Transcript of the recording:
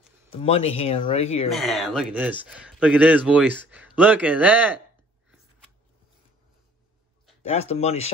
The money hand right here. Man, look at this. Look at this, boys. Look at that. That's the money shot.